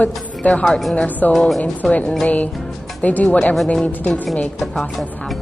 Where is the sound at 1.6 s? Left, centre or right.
Left.